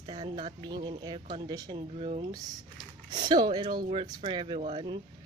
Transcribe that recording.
Stand not being in air-conditioned rooms, so it all works for everyone.